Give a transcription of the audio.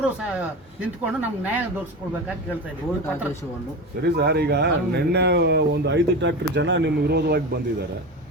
ಸಹ ನಿಂತ್ಕೊಂಡು ನಮ್ಗೆ ನ್ಯಾಯ ದೊರಕಿಸ್ಕೊಡ್ಬೇಕಾಗಿ ಕೇಳ್ತಾ ಇದ್ದೀವಿ. ಕೋರ್ಟ್ ಆದೇಶವನ್ನು. ಸರಿ ಸರ್, ಈಗ ನಿನ್ನೆ ಒಂದು 5 ಟ್ರ್ಯಾಕ್ಟರ್ ಜನ ನಿಮ್ಮ ವಿರೋಧವಾಗಿ ಬಂದಿದ್ದಾರೆ.